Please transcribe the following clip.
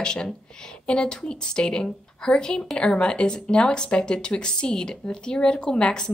In a tweet stating, Hurricane Irma is now expected to exceed the theoretical maximum.